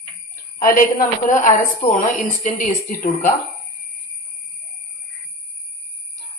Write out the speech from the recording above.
അതിലേക്ക് നമുക്കൊരു അര spoon instant east ഇട്ട് കൊടുക്കാം.